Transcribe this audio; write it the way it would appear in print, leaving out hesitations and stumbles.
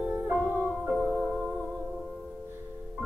(no speech)